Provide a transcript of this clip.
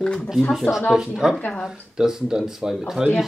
Gebe ich entsprechend ab. Gehabt. Das sind dann zwei Metalldichtungen.